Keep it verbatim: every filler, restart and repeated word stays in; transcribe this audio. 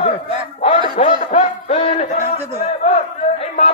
Vote vote vote দিন। এই।